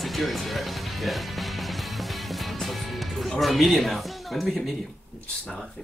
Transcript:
Security, right? Yeah. Oh, we're medium now. When did we hit medium? Just now, I think.